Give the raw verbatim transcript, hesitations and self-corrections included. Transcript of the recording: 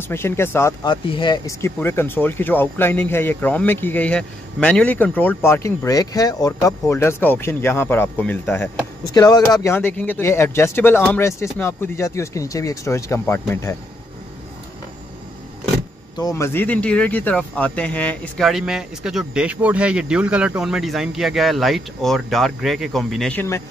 Transmission के साथ आती है। इसकी पूरे कंसोल की जो आउटलाइनिंग है ये क्रोम में की गई है। Manually controlled parking brake है और कप होल्डर्स का ऑप्शन यहाँ पर आपको मिलता है। उसके अलावा अगर आप यहाँ देखेंगे तो ये adjustable arm rest इसमें आपको दी जाती है, उसके नीचे भी एक स्टोरेज कंपार्टमेंट है। तो मज़ीद इंटीरियर की तरफ आते हैं। इस गाड़ी में इसका जो डैशबोर्ड है ये dual colour tone में डिज़ाइन किया गया है, लाइट और डार्क ग्रे के कॉम्बिनेशन में।